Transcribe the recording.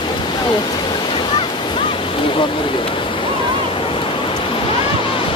Iya. Ini.